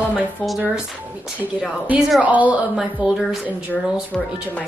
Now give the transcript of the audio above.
All of my folders, let me take it out. These are all of my folders and journals for each of my